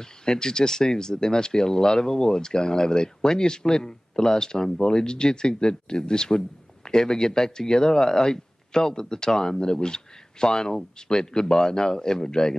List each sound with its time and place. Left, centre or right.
0.0 s speech: centre